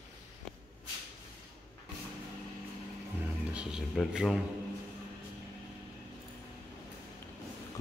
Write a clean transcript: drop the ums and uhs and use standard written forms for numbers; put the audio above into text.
And this is a bedroom.